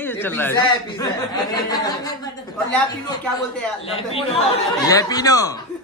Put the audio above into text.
चल रहा है। पिज्जा है, पिज्जा है। और लैपिनो क्या बोलते हैं? लैपिनो।